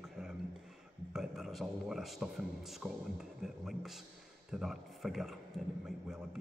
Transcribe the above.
But there is a lot of stuff in Scotland that links to that figure, and it might well have